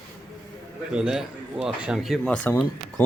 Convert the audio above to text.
Şöyle bu akşamki masamın.